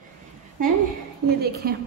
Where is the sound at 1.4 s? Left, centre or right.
Right.